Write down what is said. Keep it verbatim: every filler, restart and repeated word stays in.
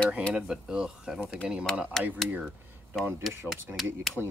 Barehanded, but ugh, I don't think any amount of ivory or Dawn dish soap's gonna get you clean.